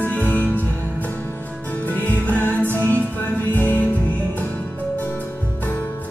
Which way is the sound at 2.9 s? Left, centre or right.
Left.